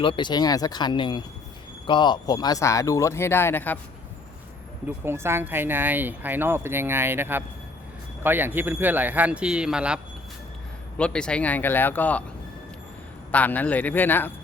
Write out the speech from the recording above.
รถไปใช้งานสักคันหนึ่ง ก็ผมอาสาดูรถให้ได้นะครับ ดูโครงสร้างภายในภายนอกเป็นยังไงนะครับ ก็อย่างที่เพื่อนๆหลายท่านที่มารับ รถไปใช้งานกันแล้วก็ตามนั้นเลยนะเพื่อนนะ